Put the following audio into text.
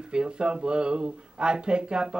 Feel so blue. I pick up.